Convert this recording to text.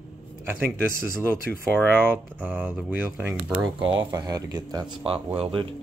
I think this is a little too far out. The wheel thing broke off. I had to get that spot welded.